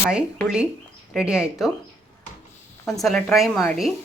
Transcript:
ಕಾಯಿ ಹುಳಿ ರೆಡಿ ಆಯಿತು. ಒಂದು ಸಲ ಟ್ರೈ ಮಾಡಿ.